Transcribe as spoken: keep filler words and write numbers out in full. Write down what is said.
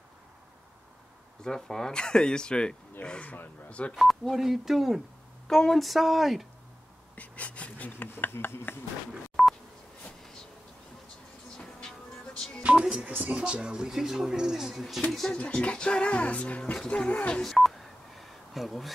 Is that fine? You're straight. Yeah, that's fine, bro. Is that? What are you doing? Go inside. She's over there. She's in there. Get that ass. Get that ass. Oh, what was